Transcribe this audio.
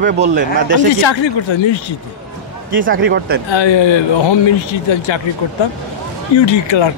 বললেন না দেশে আমি চাকরি করতাম মিনিস্ট্রিতে। কি চাকরি করতেন? হোম মিনিস্ট্রিতে আমি চাকরি করতাম, ইউডি ক্লার্ক।